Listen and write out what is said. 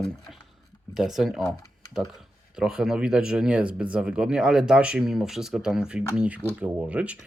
Deseń, o, tak trochę, no widać, że nie jest zbyt za wygodnie, ale da się mimo wszystko tam minifigurkę ułożyć.